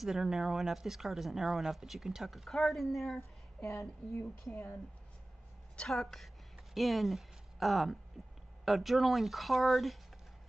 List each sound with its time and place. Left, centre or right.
0.0 s speech: centre
3.2 s speech: left
4.5 s speech: left
5.9 s a woman's voice: centre